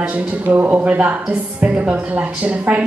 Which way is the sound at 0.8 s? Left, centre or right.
Right.